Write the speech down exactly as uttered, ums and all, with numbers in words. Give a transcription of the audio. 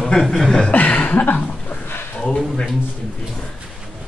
Oh, Ren Stimpy.